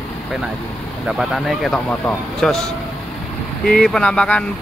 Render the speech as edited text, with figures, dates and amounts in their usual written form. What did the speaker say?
Penak iki. Pendapatannya ketok moto. Jos. Iki penampakan.